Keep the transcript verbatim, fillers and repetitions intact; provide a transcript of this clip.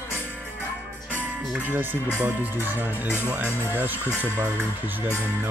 What do you guys think about this design? It is what anime. That's Crystal, by the way, in case you guys don't know.